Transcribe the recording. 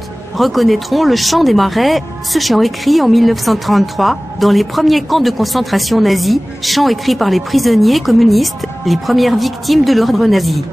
reconnaîtront le chant des marais, ce chant écrit en 1933, dans les premiers camps de concentration nazis, chant écrit par les prisonniers communistes, les premières victimes de l'ordre nazi.